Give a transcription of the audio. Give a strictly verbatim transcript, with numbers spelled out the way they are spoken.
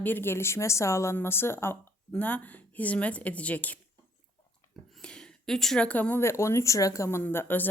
Bir gelişme sağlanmasına hizmet edecek. üç rakamı ve on üç rakamında özel.